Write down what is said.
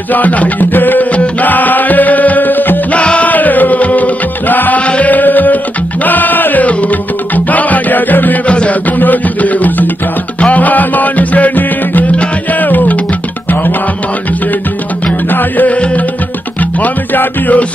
Sọ́nà ìdè láyé láyé o láyé láyé o. Báwa jẹ́ kémi fẹsẹ̀ gún lójúde òṣìkà. Àwọn ọmọ níṣe ní láyé o. Àwọn ọmọ níṣe ní láyé. Wọ́n mi já bí oṣù.